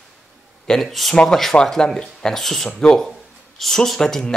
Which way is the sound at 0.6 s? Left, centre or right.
Centre.